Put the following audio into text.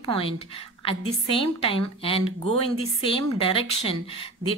Point at the same time and go in the same direction, the